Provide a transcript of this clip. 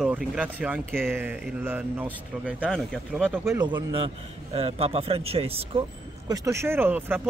Ringrazio anche il nostro Gaetano che ha trovato quello con Papa Francesco. Questo cero fra poco.